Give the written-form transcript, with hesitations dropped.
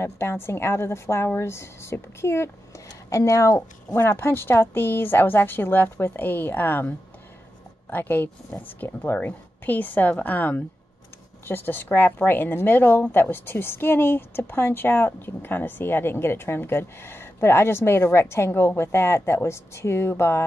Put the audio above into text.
Bouncing out of the flowers, super cute. And now when I punched out these, I was actually left with a like a, that's getting blurry, piece of just a scrap right in the middle that was too skinny to punch out. You can kind of see I didn't get it trimmed good, but I just made a rectangle with that that was 2 by